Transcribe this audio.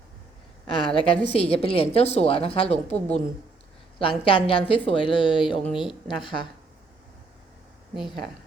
รายการที่ 4 จะเป็นเหรียญเจ้าสัวนะคะ หลวงปู่บุญ หลังจานยันสวยๆเลยองค์นี้นะคะ นี่ค่ะ